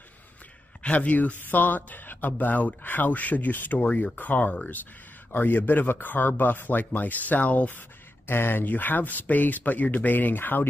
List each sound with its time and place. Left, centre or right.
0.8 s speech: left
8.3 s speech: left